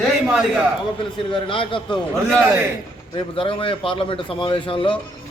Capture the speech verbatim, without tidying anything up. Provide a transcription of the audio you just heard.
వంగపల్లి శ్రీను గారి నాయకత్వం. రేపు జరగబోయే పార్లమెంటు సమావేశంలో.